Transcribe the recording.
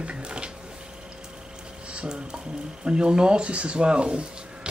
Circle. And you'll notice as well,